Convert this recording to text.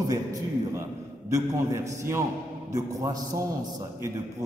D'ouverture, de conversion, de croissance et de